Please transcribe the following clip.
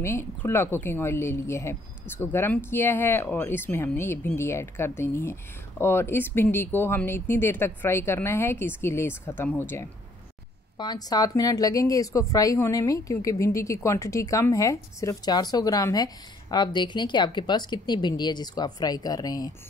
में खुला cooking oil ले लिया है, इसको गर्म किया है और इसमें हमने ये भिंडी ऐड कर देनी है। और इस भिंडी को हमने इतनी देर तक फ्राई करना है कि इसकी लेस ख़त्म हो जाए। 5-7 मिनट लगेंगे इसको फ्राई होने में, क्योंकि भिंडी की क्वांटिटी कम है, सिर्फ 400 ग्राम है। आप देख लें कि आपके पास कितनी भिंडी है जिसको आप फ्राई कर रहे हैं।